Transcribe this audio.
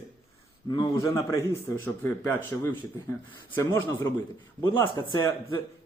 Ну, вже напрягись, щоб 5 ще вивчити. Це можна зробити. Будь ласка, це.